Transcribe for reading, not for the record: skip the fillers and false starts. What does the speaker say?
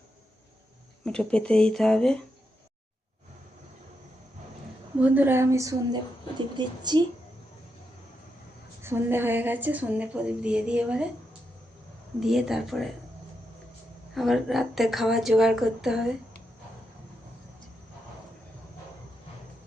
একটু পেতে দিতে হবে। বন্ধুরা, আমি সন্ধে প্রদীপ দিচ্ছি। সন্ধে হয়ে গেছে, সন্ধে প্রদীপ দিয়ে দিই এবারে। দিয়ে তারপরে আবার রাত্রে খাবার জোগাড় করতে হবে।